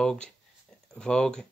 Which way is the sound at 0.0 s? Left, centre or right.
Centre.